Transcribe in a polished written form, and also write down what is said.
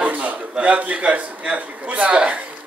Не отвлекайся, не отвлекайся. Да.